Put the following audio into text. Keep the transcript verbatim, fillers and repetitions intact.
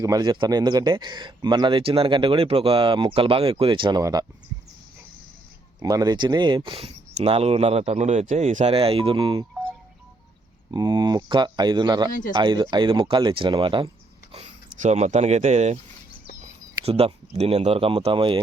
మళ్ళీ చెప్తాను, ఎందుకంటే మొన్న తెచ్చిన దానికంటే కూడా ఇప్పుడు ఒక ముక్కల భాగం ఎక్కువ తెచ్చిన అనమాట. మొన్న తెచ్చింది నాలుగున్నర టన్నులు తెచ్చి ఈసారి ఐదు ముక్క ఐదున్నర ఐదు ఐదు ముక్కలు తెచ్చిన అనమాట. సో మొత్తానికైతే చూద్దాం దీన్ని ఎంతవరకు అమ్ముతామో ఏం.